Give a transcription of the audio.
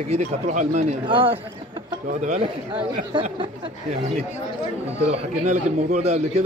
إيدك هتروح ألمانيا دلوقتي. واخد بالك؟ يعني انت لو حكينا لك الموضوع ده قبل كده.